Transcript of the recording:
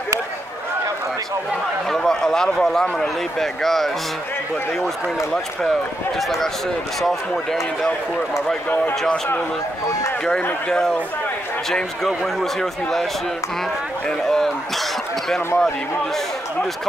A lot of our linemen are laid-back guys, but they always bring their lunch pail. Just like I said, the sophomore Darian Dalcourt, my right guard Josh Miller, Gary McDowell, James Goodwin, who was here with me last year, and Ben Amadi. We just come.